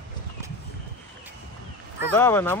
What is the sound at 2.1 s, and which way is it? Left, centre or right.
Speech, centre.